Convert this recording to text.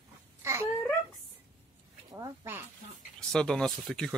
Рассада у нас вот таких.